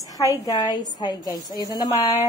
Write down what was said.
Hi guys! Hi guys! Ayun na naman.